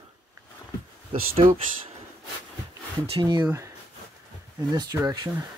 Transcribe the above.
The stopes continue in this direction.